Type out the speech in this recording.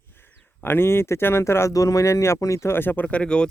आणि त्याच्यानंतर आज 2 महिन्यांनी आपण इथं अशा प्रकारे गवत.